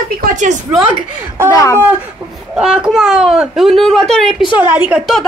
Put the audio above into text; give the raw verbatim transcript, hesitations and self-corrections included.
Fi cu acest vlog. Da. Um, acum, în următorul episod, adică tot.